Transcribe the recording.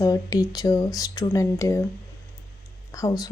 Teacher, student, house.